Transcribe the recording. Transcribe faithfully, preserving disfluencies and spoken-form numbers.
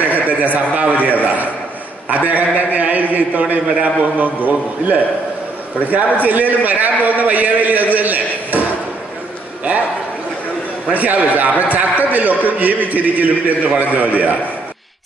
അദ്ദേഹത്തിന്റെ സംഭാവന അതാ. അദ്ദേഹം തന്നെ ആയിരിക്കും ഇത്തവണയും വരാൻ പോകുന്നതെന്ന് തോന്നുന്നു, ഇല്ലേ? പ്രഖ്യാപിച്ചില്ലേലും വരാൻ പോകുന്ന പയ്യാവേലി അത് തന്നെ. ഏ പ്രഖ്യാപിച്ചു. അപ്പൊ ചത്തതിലൊക്കെ ജീവിച്ചിരിക്കലും എന്ന് പറഞ്ഞ പോലെയാ.